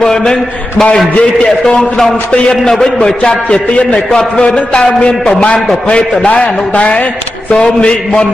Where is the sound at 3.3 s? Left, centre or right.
Left.